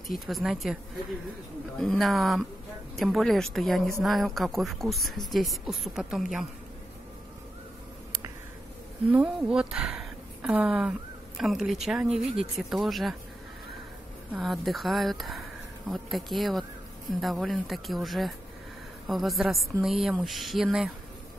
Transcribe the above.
Вы знаете, тем более, что я не знаю, какой вкус здесь у супа том ям. Ну вот, англичане, видите, тоже отдыхают. Вот такие вот довольно-таки уже возрастные мужчины.